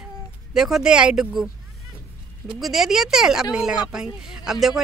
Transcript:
देखो दे आई डुग्गू, डुग्गू दे दिया तेल, अब नहीं लगा पाएंगे। अब देखो।